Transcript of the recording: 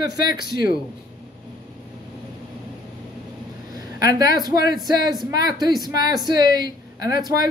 Affects you. And that's what it says, Matos Masei, and that's why